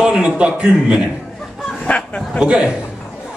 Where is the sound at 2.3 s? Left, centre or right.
Centre.